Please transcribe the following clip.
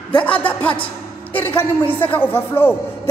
The other part i ri kha ni mu ise kha overflow.